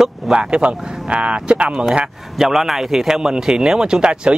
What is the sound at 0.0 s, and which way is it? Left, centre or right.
Speech, centre.